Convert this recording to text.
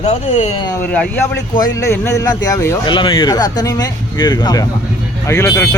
அதாவது ஒரு அய்யாவழி கோயிலில் என்னதெல்லாம் தேவையோ எல்லாமே இங்கே இருக்கும். அது அத்தனையுமே இங்கே இருக்கும் இல்லையா? அகில திரட்டு.